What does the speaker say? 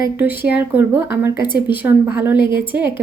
একটু শেয়ার করব। আমার কাছে ভীষণ ভালো লেগেছে।